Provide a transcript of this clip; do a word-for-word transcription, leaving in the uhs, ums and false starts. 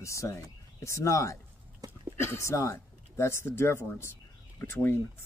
The same. It's not. It's not. That's the difference between